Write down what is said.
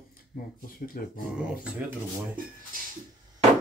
Ну, посветлее, по-моему. Ну, цвет другой.